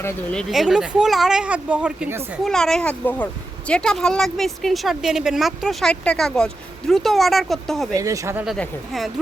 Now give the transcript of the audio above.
এগুলো ফুল 2.5 হাত বহর কিন্তু, ফুল 2.5 হাত বহর। যেটা ভাল লাগবে স্ক্রিনশট দিয়ে নেবেন, মাত্র 60 টাকা গজ। দ্রুত অর্ডার করতে হবে। এই যে সাদাটা দেখেন। হ্যাঁ।